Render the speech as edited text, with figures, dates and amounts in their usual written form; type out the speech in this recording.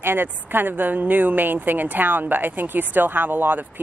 And it's kind of the new main thing in town, but I think you still have a lot of people.